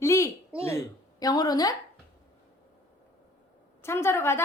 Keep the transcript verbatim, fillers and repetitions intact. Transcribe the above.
리. 리. 영어로는 잠자러 가다.